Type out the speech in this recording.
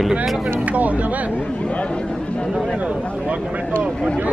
Look.